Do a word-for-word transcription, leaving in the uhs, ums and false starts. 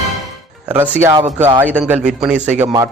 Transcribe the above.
ரஷ்யாவுக்கு ஆயுதங்கள் விற்பனை செய்ய மாட்டோம்.